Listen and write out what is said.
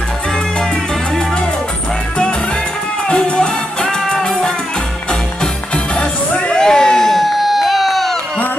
Marino. Puerto Rico. Cuba. Eso es.